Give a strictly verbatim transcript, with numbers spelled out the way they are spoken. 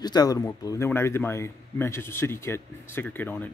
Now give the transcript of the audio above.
Just add a little more blue. And then when I did my Manchester City kit, sticker kit on it,